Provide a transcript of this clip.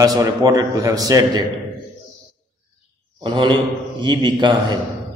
Also reported to have said that, उन्होंने ये भी कहा है।